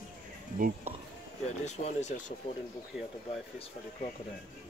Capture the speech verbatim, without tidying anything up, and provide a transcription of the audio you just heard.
Book. Yeah, this one is a supporting book here to buy fish for the crocodile.